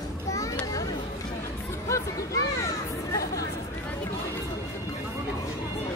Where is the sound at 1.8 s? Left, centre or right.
Left.